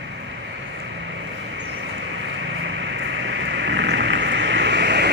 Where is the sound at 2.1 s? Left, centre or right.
Right.